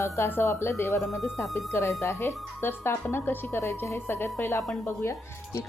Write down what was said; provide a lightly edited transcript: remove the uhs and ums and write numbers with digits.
कासव आपल्या देवाऱ्यामध्ये स्थापित करायचा आहे. तर स्थापना कशी करायची आहे, सगळ्यात पहिलं आपण बघूया की.